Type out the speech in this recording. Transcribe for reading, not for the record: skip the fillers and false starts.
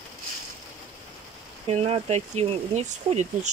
Семена такие, не всходит ничего.